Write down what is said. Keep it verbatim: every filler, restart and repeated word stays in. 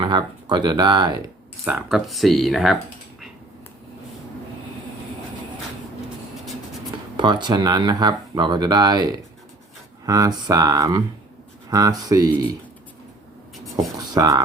นะครับ ก็จะได้ สาม กับ สี่ นะครับ เพราะฉะนั้นนะครับเราก็จะได้ ห้า สาม ห้า สี่ หก สาม